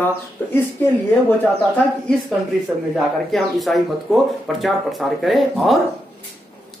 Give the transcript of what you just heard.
तो इसके लिए वो चाहता था कि इस कंट्री सब में जाकर के हम ईसाई मत को प्रचार प्रसार करें और।